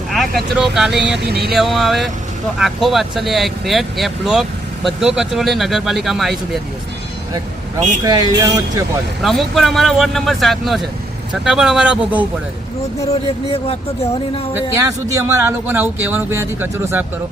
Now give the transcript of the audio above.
આ કચરો કાલે અહીંયાથી નહીં લેવામાં આવે તો આખો વાત્સલ્ય એક ફ્લેટ, એ બ્લોક, બધો કચરો લઈ નગરપાલિકામાં આવીશું 2 દિવસ. અને પ્રમુખ આ એરિયાનો જ છે પાછો. પ્રમુખ પણ અમારા વોર્ડ નંબર 7નો છે, છતાં પણ અમારા ભોગવવું પડે છે. રોજ ને રોજ એકની એક વાત તો કહેવાની ના હોય. એટલે ત્યાં સુધી અમારે આ લોકોને આવું કહેવાનું કે અહીંયાથી કચરો સાફ કરો.